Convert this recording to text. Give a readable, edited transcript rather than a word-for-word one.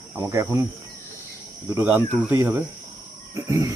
আমাকে এখন দুটো গান তুলতেই হবে।